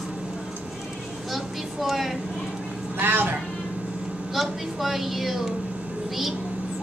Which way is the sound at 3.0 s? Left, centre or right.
Right.